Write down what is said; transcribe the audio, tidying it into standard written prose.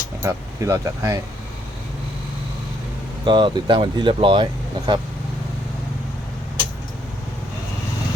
นะครับ ที่เราจัดให้ ก็ติดตั้งเป็นที่เรียบร้อยนะครับ